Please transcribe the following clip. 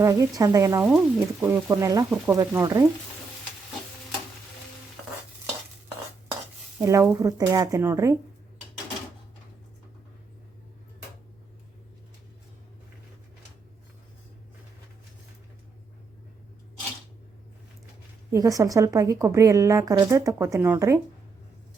ಹಾಗಾಗಿ ಚೆಂದಾಗಿ ನಾವು ಇದಕ್ಕೂ ಇವಕ್ಕನ್ನೆಲ್ಲ ಹುರ್ಕೋಬೇಕು ನೋಡ್ರಿ. ಎಲ್ಲವೂ ಹುರಿದು ತೆಗಿಯಾತಿ ನೋಡ್ರಿ. ಈಗ ಸ್ವಲ್ಪ ಸ್ವಲ್ಪ ಆಗಿ ಕೊಬ್ಬರಿ ಎಲ್ಲ ಕರೆದು ತಕ್ಕೋತೀನಿ ನೋಡ್ರಿ.